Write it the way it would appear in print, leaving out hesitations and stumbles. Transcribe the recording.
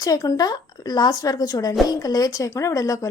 చేయకుండా లాస్ట్ వరకు చూడండి. ఇంకా లేట్ చేయకుండా వీడియోలోకి.